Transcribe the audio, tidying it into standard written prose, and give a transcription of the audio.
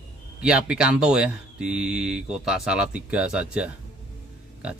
Kia Picanto ya, di kota Salatiga saja.